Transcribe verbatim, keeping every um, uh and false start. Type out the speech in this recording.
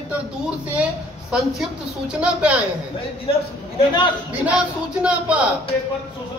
दूर से संक्षिप्त सूचना पे आए हैं, नहीं, बिना बिना बिना सूचना पर। पेपर।